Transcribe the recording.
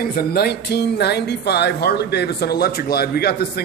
It's a 1995 Harley-Davidson Electra Glide. We got this thing